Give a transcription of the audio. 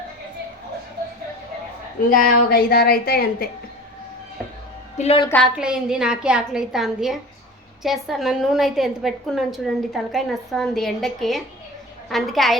ఇంకా ఒక 5-6 అవుతాయి అంతే. పిల్లోళ్ళకి ఆకలి అయింది, నాకే ఆకలి అవుతుంది. చేస్తాను. నన్ను నూనె అయితే ఎంత పెట్టుకున్నాను చూడండి, తలకాయ నొస్తుంది ఎండకి, అందుకే ఆయిల్.